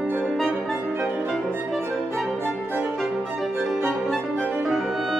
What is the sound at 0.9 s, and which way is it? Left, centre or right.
Music, right.